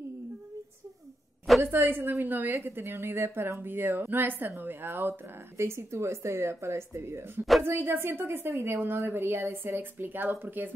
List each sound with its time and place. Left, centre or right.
1.6 s a woman's voice: right
5.6 s a woman's voice: right